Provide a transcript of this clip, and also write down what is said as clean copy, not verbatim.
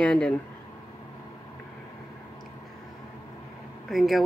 And go